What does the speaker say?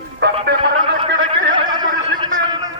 തന്റെ മരണക്കിടക്കയായ കുരിശിന്മേൽ.